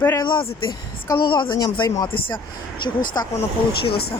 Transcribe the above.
Перелазити, скалолазанням займатися. Чогось так воно вийшло.